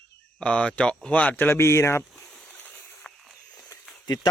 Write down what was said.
เจาะหัวอัดจระบีนะครับ ติด